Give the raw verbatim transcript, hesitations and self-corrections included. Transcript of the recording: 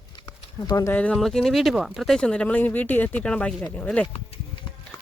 അപ്പോൾ എന്തായാലും നമ്മൾക്ക് ഇനി വീട്ടിൽ പോകാം. പ്രത്യേകിച്ചൊന്നുമില്ല, നമ്മളിനി വീട്ടിൽ എത്തിയിട്ടാണ് ബാക്കി കാര്യങ്ങൾ അല്ലേ.